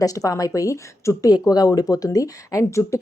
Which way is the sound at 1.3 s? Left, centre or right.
Left.